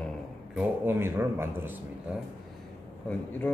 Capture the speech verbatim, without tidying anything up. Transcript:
교어미를 만들었습니다. 이런.